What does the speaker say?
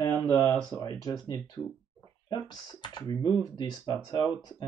And so I just need to, oops, to remove these parts out.